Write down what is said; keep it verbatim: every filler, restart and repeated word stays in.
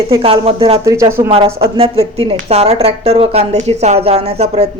येथे काल मध्यरात्रीच्या सुमारास अज्ञात व्यक्तीने चारा ट्रॅक्टर व कांद्याची चाळ जाळण्याचा प्रयत्न.